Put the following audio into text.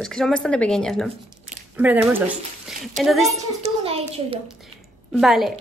Es que son bastante pequeñas, ¿no? Pero tenemos dos. Entonces, Una echas tú, una echo yo. Vale.